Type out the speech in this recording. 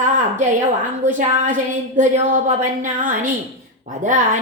ജയവാങ്കുശാശനിധ്വജോപപന്നാനി. പദാനി.